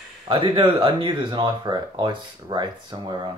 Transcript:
I didn't know. I knew there was an ice wraith somewhere around.